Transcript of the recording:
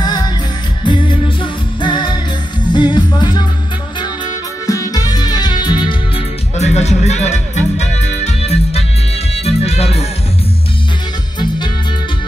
Ella, mi ilusión, ella, mi pasión. Dale, cachorrita. Te encargo.